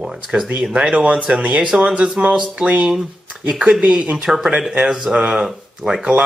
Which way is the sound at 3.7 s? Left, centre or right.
Right.